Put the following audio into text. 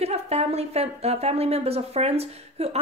Could have family members or friends who